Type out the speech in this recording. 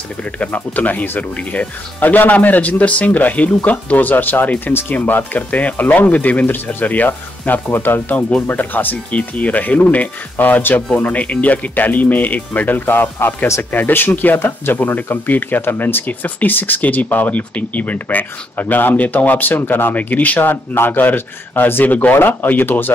Celebrate करना उतना ही जरूरी है। अगला नाम है राजेंद्र सिंह राहेलू का। 2004 एथेंस की हम बात करते हैं, अलॉन्ग विद देवेंद्र झरझरिया। मैं आपको बता देता हूँ गोल्ड मेडल हासिल की थी रहेलू ने जब उन्होंने इंडिया की टैली में एक मेडल का आप कह सकते हैं एडिशन किया था, जब उन्होंने कम्पीट किया था मेंस की 56 kg power lifting event में। अगला नाम लेता हूं आपसे, उनका नाम है गिरीशा नागर जेवेगौड़ा और ये 2000।